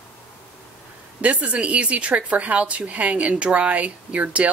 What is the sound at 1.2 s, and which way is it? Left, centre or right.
Speech, right.